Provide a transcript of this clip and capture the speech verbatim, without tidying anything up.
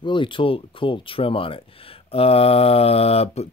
Really cool, cool trim on it. Uh, but